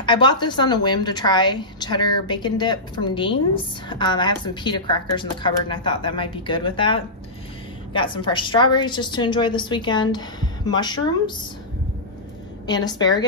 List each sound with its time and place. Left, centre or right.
0.0 s a woman's voice: centre
12.6 s a woman's voice: centre